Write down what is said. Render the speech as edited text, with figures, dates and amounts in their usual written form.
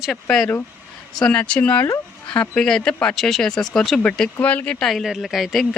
చెప్పారు. సో నచ్చిన వాళ్ళు హ్యాపీగా అయితే పర్చేస్ చేసేసుకోవచ్చు. బుటిక్ వాళ్ళకి, టైలర్లకి అయితే ఇంకా.